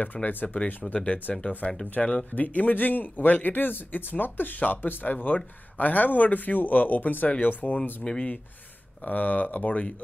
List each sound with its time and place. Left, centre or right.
0.0 s speech: left
0.9 s speech: left
2.3 s speech: left
8.0 s speech: left
9.0 s speech: left